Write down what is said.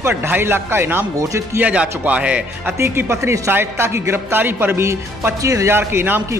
पर 2.5 लाख का इनाम घोषित किया जा चुका है। अतीक की पत्नी शाइस्ता की गिरफ्तारी पर भी 25,000 के इनाम की